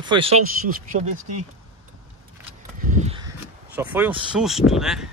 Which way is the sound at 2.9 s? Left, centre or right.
Centre.